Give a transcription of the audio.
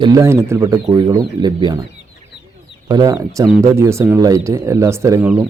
എല്ലാ ഇനത്തിൽപ്പെട്ട കോഴികളും ലഭ്യമാണ്. പല ചന്ത ദിവസങ്ങളിലായിട്ട് എല്ലാ സ്ഥലങ്ങളിലും.